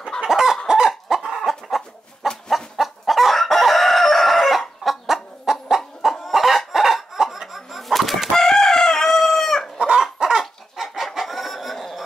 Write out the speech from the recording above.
(no speech)